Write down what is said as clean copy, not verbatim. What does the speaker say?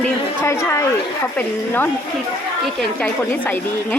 ใช่ใช่เขาเป็นเนาะที่เกรงใจคนนิสัยดีไง